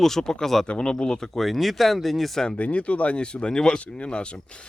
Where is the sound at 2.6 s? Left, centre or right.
Left.